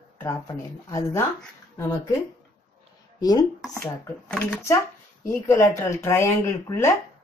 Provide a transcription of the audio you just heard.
Draw பண்ணிடணும். அதுதான் நமக்கு இன் சர்க்கிள். புரிஞ்சுச்சா? ஈக்குவலேட்ரல் ட்ரையாங்கிள்குள்ள.